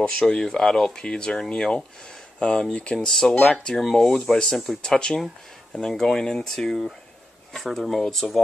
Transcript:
I'll show you if adult, peds, or neo. You can select your modes by simply touching and then going into further modes. So